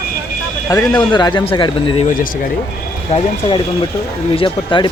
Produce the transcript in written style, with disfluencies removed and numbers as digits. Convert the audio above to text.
ಅದರಿಂದ ಒಂದು ರಾಜಹಂಸ ಗಾಡಿ ಬಂದಿದೆ ಇವಾಗ ಜಸ್ಟ್ ಗಾಡಿ. ರಾಜಹಂಸ ಗಾಡಿ ಬಂದ್ಬಿಟ್ಟು ಇದು ವಿಜಯಪುರ ಥರ್ಡ್.